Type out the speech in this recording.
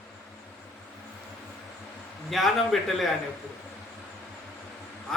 జ్ఞానం పెట్టలే ఆయన ఎప్పుడు.